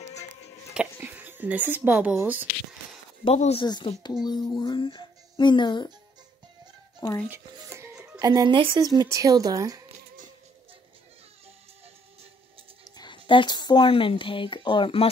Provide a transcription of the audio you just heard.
Okay, and this is Bubbles. Bubbles is the blue one. I mean the orange. And then this is Matilda. That's Foreman Pig, or